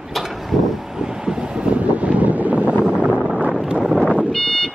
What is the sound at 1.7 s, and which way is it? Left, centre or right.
Wind noise, right.